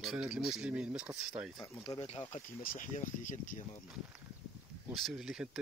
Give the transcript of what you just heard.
Dfanat lmuslimin, mas qa tṣifṭayt? من طبيعة الحال qa d lmasiḥiya, ma xti kan ddyana. Ur ssiwel اللي كانت.